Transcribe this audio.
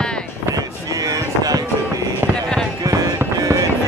This year's going to be a good, good.